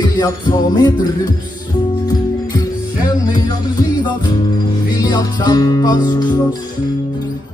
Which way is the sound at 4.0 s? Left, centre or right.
Centre.